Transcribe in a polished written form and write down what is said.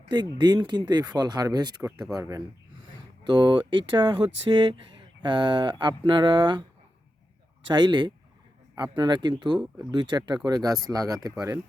প্রত্যেক দিন কিন্তু এই ফল হারভেস্ট করতে পারবেন। তো এটা হচ্ছে আপনারা চাইলে আপনারা কিন্তু 2-4টা করে গাছ লাগাতে পারেন।